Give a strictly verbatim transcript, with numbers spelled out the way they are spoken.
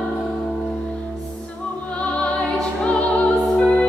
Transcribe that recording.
So I chose.